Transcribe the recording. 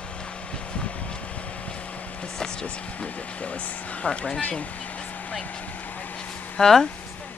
This is just ridiculous, heart-wrenching. Huh?